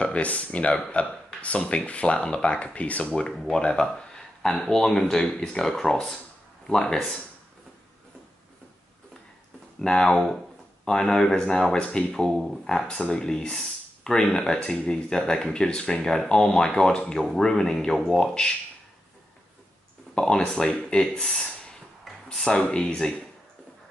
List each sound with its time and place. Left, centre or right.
0.0 s speech: left
9.8 s speech: centre
11.8 s speech: left
12.1 s speech: centre
20.2 s speech: centre
22.5 s speech: centre